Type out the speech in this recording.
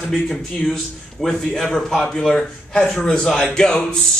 To be confused with the ever-popular heterozygotes.